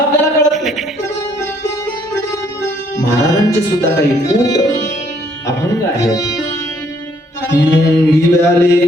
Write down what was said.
आपल्याला कळत नाही. महाराजांचे सुद्धा काही कूट अभंग आहेत. मुंगी व्याले.